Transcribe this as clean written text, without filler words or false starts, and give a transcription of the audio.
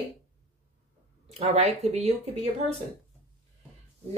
All right, could be you, could be your person.